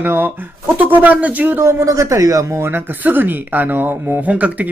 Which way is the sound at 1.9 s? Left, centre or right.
Right.